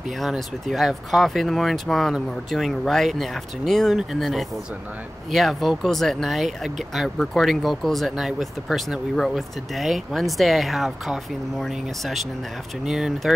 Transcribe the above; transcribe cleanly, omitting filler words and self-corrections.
Be honest with you. I have coffee in the morning tomorrow, and then we're doing Write in the afternoon, and then vocals at night. Yeah, vocals at night. Recording vocals at night with the person that we wrote with today. Wednesday I have coffee in the morning, a session in the afternoon.